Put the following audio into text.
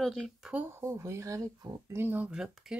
Aujourd'hui pour ouvrir avec vous une enveloppe que